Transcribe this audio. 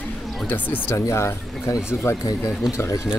Und das ist dann ja, so weit kann ich gar nicht runterrechnen.